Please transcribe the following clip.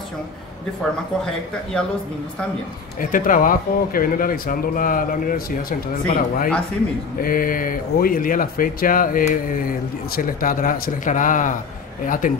De forma correcta y a los niños también. Este trabajo que viene realizando la Universidad Central del Paraguay, así mismo. Hoy, el día de la fecha, se le estará atendiendo.